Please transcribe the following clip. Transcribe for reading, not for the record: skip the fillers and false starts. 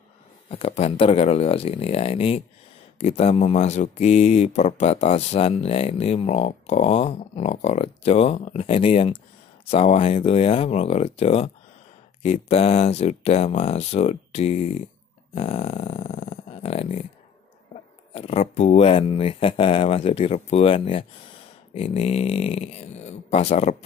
Agak banter kalau lewat sini ya. Ini kita memasuki perbatasan ya, ini Mlokorejo. Nah, ini yang sawah itu ya, Mlokorejo. Kita sudah masuk di ini Rebuan ya, masuk di Rebuan ya. Ini pasar.